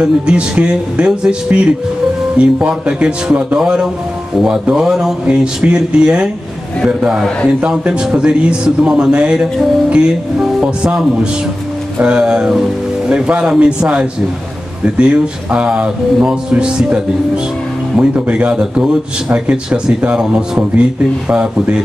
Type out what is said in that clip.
Diz que Deus é Espírito e importa aqueles que o adoram, o adoram em espírito e em verdade. Então temos que fazer isso de uma maneira que possamos levar a mensagem de Deus a nossos cidadãos. Muito obrigado a todos aqueles que aceitaram o nosso convite para poder.